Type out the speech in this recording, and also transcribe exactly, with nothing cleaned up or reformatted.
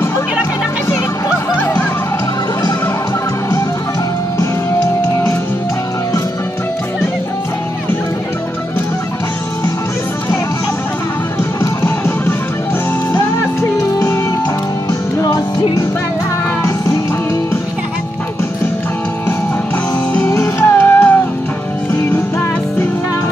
Okay na kinakashin ko. Losi, Losi Balasi. Sino, sino ba sila?